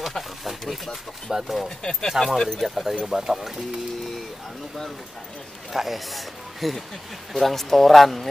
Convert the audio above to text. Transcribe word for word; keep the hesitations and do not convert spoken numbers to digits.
Batok. Batok. Sama berarti Jakarta juga batok. Di anu baru K S. K S. Kurang setoran.